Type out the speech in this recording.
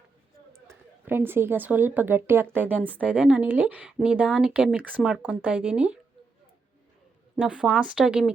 Friends, ಈಗ ಸ್ವಲ್ಪ ಗಟ್ಟಿ ಆಗ್ತಾಯಿದೆ ಅನಿಸ್ತಾ ಇದೆ. ನಾನಿಲ್ಲಿ ನಿಧಾನಕ್ಕೆ ಮಿಕ್ಸ್ ಮಾಡ್ಕೊತಾ ಇದ್ದೀನಿ. ನಾವು ಫಾಸ್ಟಾಗಿ.